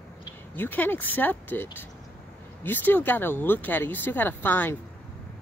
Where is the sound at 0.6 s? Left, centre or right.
Left.